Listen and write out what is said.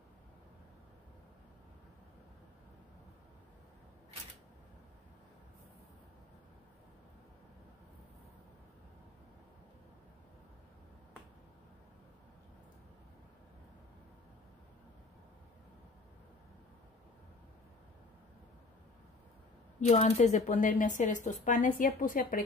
Yo antes de ponerme a hacer estos panes ya puse a